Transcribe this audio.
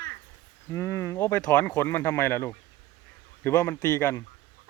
โอ้ไปถอนขนมันทำไมล่ะลูก หรือว่ามันตีกัน